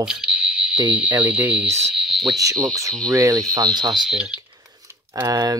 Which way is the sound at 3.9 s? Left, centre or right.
Centre.